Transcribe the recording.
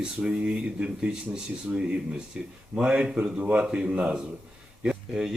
Своїй ідентичності, своїй гідності. Мають передувати їм назви.